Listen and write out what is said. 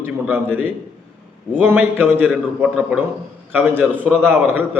23ஆம் தேதி உவமை கவிஞர் என்று போற்றப்படும் கவிஞர் சுரதா அவர்கள்.